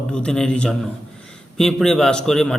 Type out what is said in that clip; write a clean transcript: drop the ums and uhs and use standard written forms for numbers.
দুদিনেরই জন্য। পিঁপড়ে বাস করে।